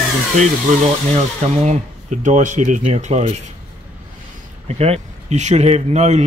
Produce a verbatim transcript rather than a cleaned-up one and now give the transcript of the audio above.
You can see the blue light now has come on, the die set is now closed. Okay, you should have no